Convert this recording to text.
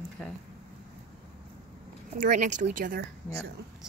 Okay. They're right next to each other. Yep. So.